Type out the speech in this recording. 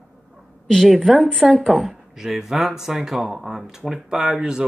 J'ai 25 ans. J'ai 25 ans. I'm 25 years old.